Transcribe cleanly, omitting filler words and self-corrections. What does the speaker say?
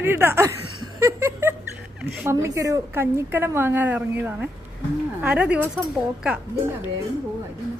വേണ്ടിട്ടാ. മമ്മിക്കൊരു കഞ്ഞിക്കലം വാങ്ങാൻ ഇറങ്ങിയതാണ്. അര ദിവസം പോക്ക. ഇല്ല, വേഗം പോവാ. ഇതെന്നാ?